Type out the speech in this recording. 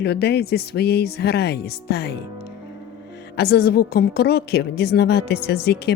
Людей зі своєї зграї, стаї, а за звуком кроків дізнаватися, з яким.